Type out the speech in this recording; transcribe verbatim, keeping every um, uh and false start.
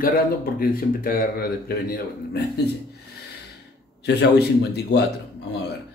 Cargando porque siempre te agarra desprevenido. Yo ya voy cincuenta y cuatro, vamos a ver.